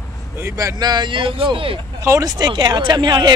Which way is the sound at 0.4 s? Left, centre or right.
Right.